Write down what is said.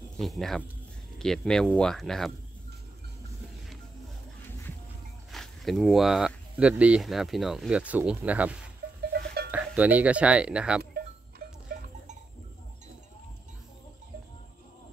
นี่นะครับ เกรดแม่วัวนะครับ เป็นวัวเลือดดีนะครับพี่น้องเลือดสูงนะครับ ตัวนี้ก็ใช่นะครับ